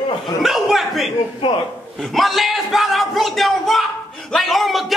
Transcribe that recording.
No weapon. Oh, fuck. My last battle, I broke down rock like Armageddon.